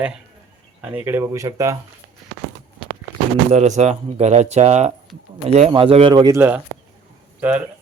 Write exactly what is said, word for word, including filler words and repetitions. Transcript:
आणि इकडे बघू शकता सुंदर असं घराच्या, म्हणजे माझं घर बघितलं तर.